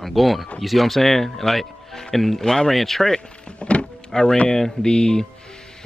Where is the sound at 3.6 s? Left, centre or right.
Left.